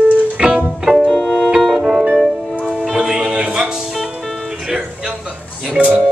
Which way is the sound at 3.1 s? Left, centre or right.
Right.